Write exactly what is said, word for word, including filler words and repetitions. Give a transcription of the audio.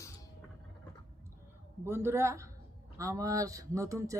বন্ধুরা, আমার নতুন।